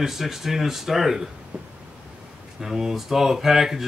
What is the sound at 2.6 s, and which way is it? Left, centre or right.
Speech, centre.